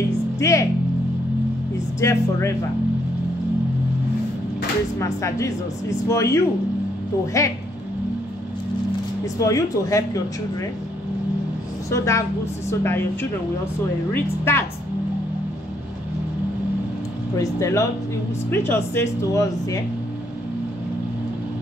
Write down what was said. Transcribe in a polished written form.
Is there. Is there forever. Praise Master Jesus. It's for you to help. It's for you to help your children, so that good, so that your children will also inherit that. Praise the Lord. The scripture says to us here.